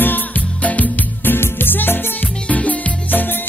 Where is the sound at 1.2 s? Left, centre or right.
Left.